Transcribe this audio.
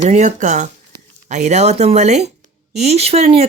యొక్క ఐరావతం వలె ఈశ్వరుని.